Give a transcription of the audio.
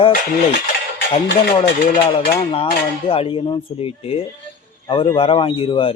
பிள்ளை. கந்தனோட வேலால தான் நான் வந்து அழியணும்னு சொல்லிட்டு அவர் வர வாங்கிடுவார்.